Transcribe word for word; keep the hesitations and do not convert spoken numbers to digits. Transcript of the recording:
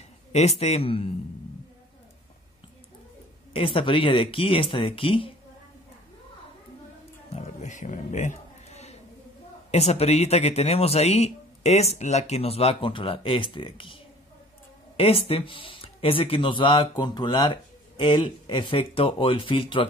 Este, esta perilla de aquí, esta de aquí. A ver, déjenme ver. Esa perillita que tenemos ahí es la que nos va a controlar. Este de aquí. Este es el que nos va a controlar el efecto o el filtro.